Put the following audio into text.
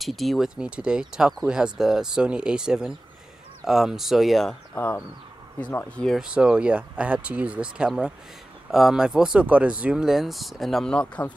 80D with me today. Taku has the Sony A7. So yeah, he's not here, so yeah, I had to use this camera. I've also got a zoom lens, and I'm not comfortable.